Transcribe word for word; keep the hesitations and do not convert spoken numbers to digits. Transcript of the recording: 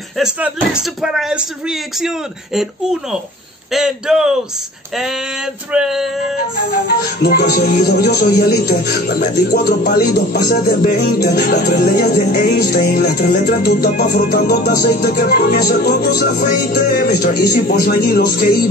¿Están listos para esta reacción? En uno, en dos, en tres. Nunca he seguido, yo soy elite. Me metí cuatro palitos, pasé de veinte. Las tres leyes de Einstein, las tres letras en tu tapa frotándote aceite. Que comience todo se afeite. mister Easy Punchline y los K.